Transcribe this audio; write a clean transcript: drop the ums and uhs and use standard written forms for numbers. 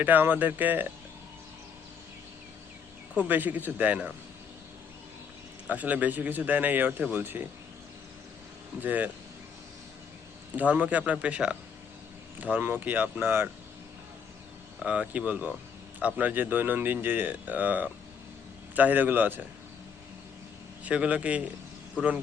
এটা আমাদেরকে খুব বেশি কিছু দেয় না। আসলে বেশি কিছু দেয় না এই অর্থে বলছি যে ধর্ম কি আপনার পেশা? ধর্ম কি আপনার কি বলবো, আপনার যে দৈনন্দিন যে চাহিদাগুলো আছে সেগুলো কি পূরণ?